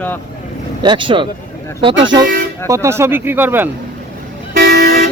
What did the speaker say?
100। কতশো বিক্রি করবেন?